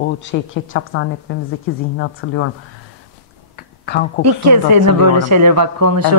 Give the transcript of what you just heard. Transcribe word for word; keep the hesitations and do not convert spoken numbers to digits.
O şey ketçap zannetmemizdeki zihni hatırlıyorum. Kan kokusunu İlk kez da seninle böyle hatırlıyorum. şeyleri bak konuşuyoruz.